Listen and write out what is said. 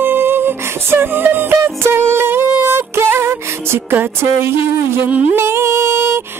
ฉันนั้นรักเธอเหลือเกินจะกอดเธออยู่อย่างนี้